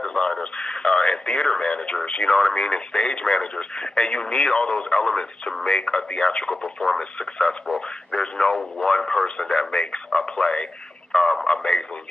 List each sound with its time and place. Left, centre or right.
0.0 s speech: centre
7.0 s speech: centre
11.4 s radio: centre